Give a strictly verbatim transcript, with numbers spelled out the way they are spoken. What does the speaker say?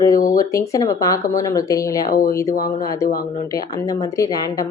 ஒவ்வொரு திங்ஸை நம்ம பார்க்கும்போது நம்மளுக்கு தெரியும் இல்லையா, ஓ இது வாங்கணும் அது வாங்கணுன்ட்டு. அந்த மாதிரி ரேண்டமாக.